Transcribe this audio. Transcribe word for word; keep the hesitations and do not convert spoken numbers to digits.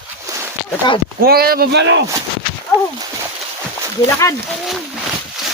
Lakad! Kuha ka na babalo! Oh. Lakad.